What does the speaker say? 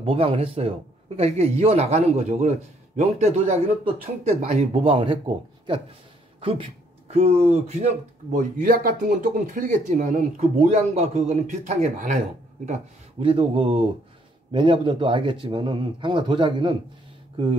모방을 했어요. 그러니까 이게 이어나가는 거죠. 그래서 명대 도자기는 또 청대 많이 모방을 했고, 그러니까 그 균형, 뭐 유약 같은 건 조금 틀리겠지만은 그 모양과 그거는 비슷한 게 많아요. 그러니까 우리도 그 매니아분들도 알겠지만은 항상 도자기는 그